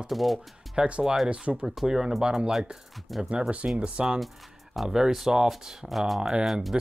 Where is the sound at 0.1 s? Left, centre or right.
Centre.